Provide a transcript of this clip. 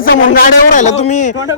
समोर गाड्यावर आला तुम्ही.